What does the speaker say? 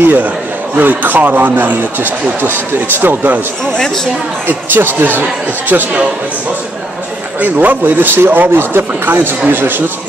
Really caught on that, and it still does. Oh, absolutely. It just is. It's just, I mean, lovely to see all these different kinds of musicians.